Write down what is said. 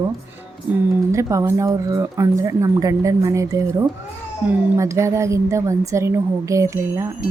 ಅಂದರೆ ಪವನ್ ಅವರು ಅಂದರೆ ನಮ್ಮ ಗಂಡನ ಮನೆ ದೇವರು. ಮದುವೆ ಆದಾಗಿಂದ ಒಂದು ಸರಿನೂ ಹೋಗೇ ಇರಲಿಲ್ಲ.